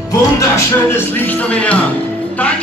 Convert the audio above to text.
Wunderschönes Lichtermeer. Danke.